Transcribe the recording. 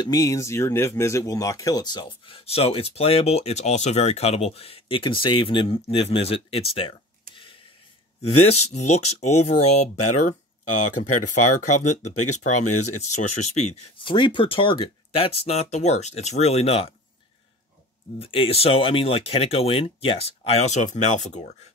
It means your Niv-Mizzet will not kill itself. So it's playable. It's also very cuttable. It can save Niv-Mizzet. It's there. This looks overall better compared to Fire Covenant. The biggest problem is its sorcery speed. 3 per target. That's not the worst. It's really not. So, I mean, like, can it go in? Yes. I also have Malfegor.